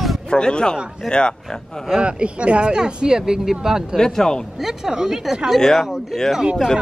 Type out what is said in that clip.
From Litauen. Yeah. Ja, ich hier wegen dem Band. Litauen. Litauen. Yeah.